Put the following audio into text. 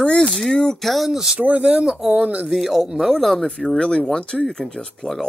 You can store them on the Altmodem if you really want to. You can just plug